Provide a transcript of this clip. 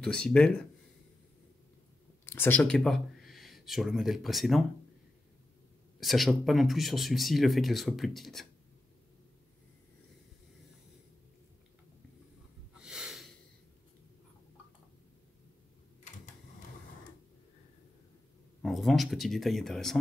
Aussi belle. Ça choquait pas sur le modèle précédent. Ça choque pas non plus sur celui-ci le fait qu'elle soit plus petite. En revanche, petit détail intéressant,